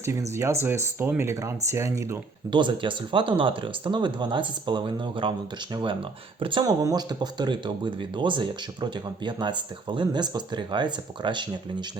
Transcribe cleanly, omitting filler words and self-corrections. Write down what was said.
Він зв'язує 100 мг ціаніду. Доза тіосульфату натрію становить 12,5 г внутрішньовенно. При цьому ви можете повторити обидві дози, якщо протягом 15 хвилин не спостерігається покращення клінічної.